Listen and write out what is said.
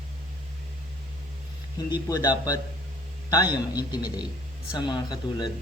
Hindi po dapat tayo ma-intimidate sa mga katulad.